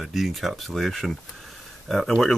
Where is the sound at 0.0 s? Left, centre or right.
Centre.